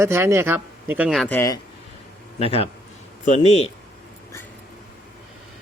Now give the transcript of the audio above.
แท้ๆเนี่ยครับนี่ก็งาแท้ นะครับ ส่วนนี้